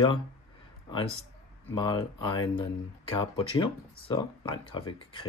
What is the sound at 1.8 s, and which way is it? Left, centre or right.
Speech, centre.